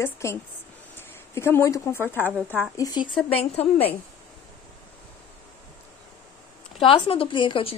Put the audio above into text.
Quentes. Fica muito confortável, tá? E fixa bem também. Próxima duplinha que eu utilizo.